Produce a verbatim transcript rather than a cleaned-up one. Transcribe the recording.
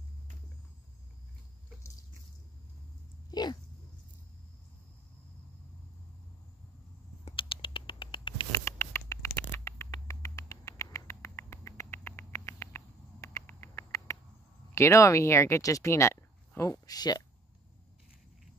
Here. Get over here. Get this peanut. Oh, shit.